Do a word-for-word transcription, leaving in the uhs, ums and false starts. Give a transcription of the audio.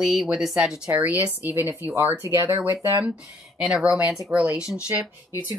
With a Sagittarius, even if you are together with them in a romantic relationship, you two